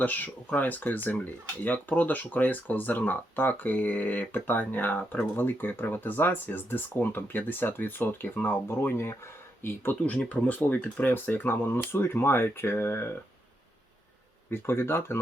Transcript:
Української землі, як продаж українського зерна, так і питання великої приватизації з дисконтом 50% на обороні і потужні промислові підприємства, як нам анонсують, мають відповідати.